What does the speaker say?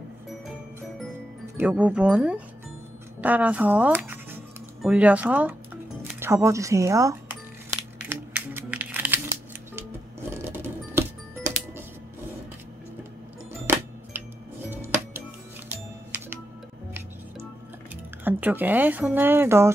이 부분 따라서 올려서 접어주세요. 안쪽에 손을 넣어.